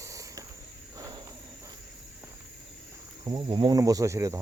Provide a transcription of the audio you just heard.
뭐 못 먹는 버섯이라도.